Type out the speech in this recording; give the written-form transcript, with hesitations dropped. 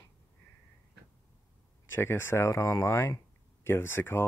Check us out online. Give us a call.